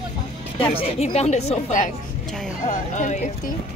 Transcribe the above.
He found it so fast. 10:50.